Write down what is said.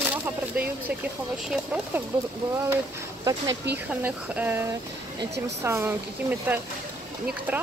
Много продают всяких овощей, фруктов, бывают так напиханных этим самым, какими-то некоторые.